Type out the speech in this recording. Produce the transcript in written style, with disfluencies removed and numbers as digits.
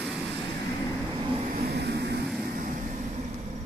(no speech)